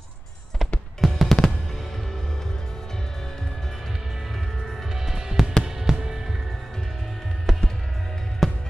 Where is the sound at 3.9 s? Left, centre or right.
Centre.